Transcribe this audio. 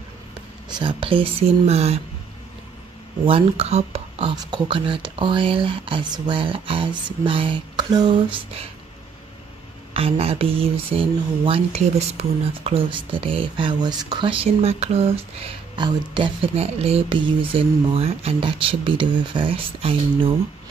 So I'm placing my 1 cup of coconut oil as well as my cloves, and I'll be using 1 tablespoon of cloves today. If I was crushing my cloves, I would definitely be using more, and that should be the reverse, I know.